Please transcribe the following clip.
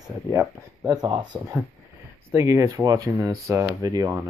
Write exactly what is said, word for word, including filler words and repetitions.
Said, yep, that's awesome. So thank you guys for watching this uh, video on.